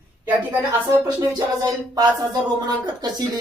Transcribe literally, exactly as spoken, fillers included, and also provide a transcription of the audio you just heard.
या ठिकाणी असा प्रश्न विचारला जाईल, पाच हजार रोमन अंकात कशी.